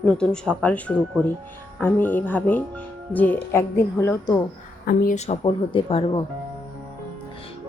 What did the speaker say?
নতুন সকাল শুরু করি। আমি এভাবেই যে একদিন হলেও তো আমিও সফল হতে পারবো।